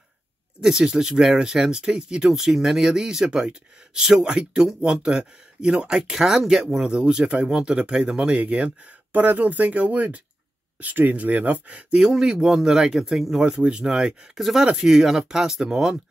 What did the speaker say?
This is as rare as hen's teeth. You don't see many of these about. So I don't want to, you know, I can get one of those if I wanted to pay the money again, but I don't think I would, strangely enough. The only one that I can think Northwoods now, because I've had a few and I've passed them on.